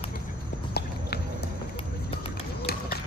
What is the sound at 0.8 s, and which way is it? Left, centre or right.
Clip-clop, left.